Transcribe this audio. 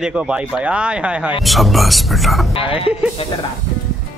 देखो भाई भाई, हाय हाय हाय, शाबाश बेटा।